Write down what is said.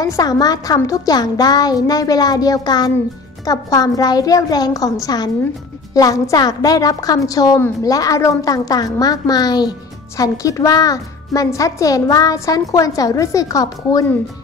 ฉันสามารถทำทุกอย่างได้ในเวลาเดียวกันกับความไร้เรี่ยวแรงของฉัน หลังจากได้รับคำชมและอารมณ์ต่างๆมากมาย ฉันคิดว่ามันชัดเจนว่าฉันควรจะรู้สึกขอบคุณ